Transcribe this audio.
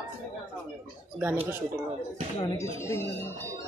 गाने की शूटिंग में। गाने की शूटिंग में।